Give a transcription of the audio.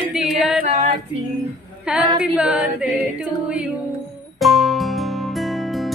Dear Aarti, happy birthday to you.